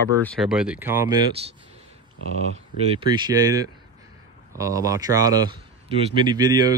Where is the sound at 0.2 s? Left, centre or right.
Centre.